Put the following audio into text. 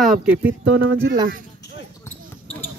Kay pito naman sila.